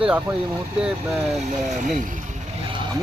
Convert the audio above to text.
এখন এই মুহূর্তে নেই। আমি।